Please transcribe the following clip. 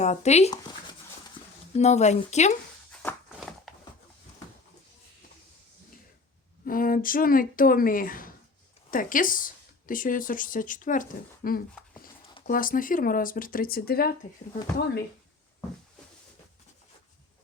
Новенькі. Джон і Томі Текіс, 1964. Класна фірма, розмір 39, фірма Томі.